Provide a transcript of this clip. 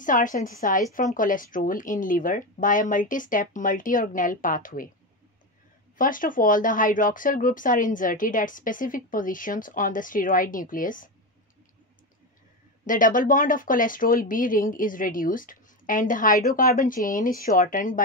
Are synthesized from cholesterol in liver by a multi-step multi-organelle pathway. First of all, the hydroxyl groups are inserted at specific positions on the steroid nucleus. The double bond of cholesterol B ring is reduced and the hydrocarbon chain is shortened by